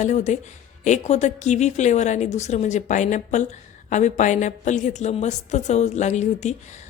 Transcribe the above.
आले होते. एक होतं किवी फ्लेवर आणि दुसरं म्हणजे पायनॅपल. आम्ही पायनॅपल घेतलं, मस्त चव लागली होती.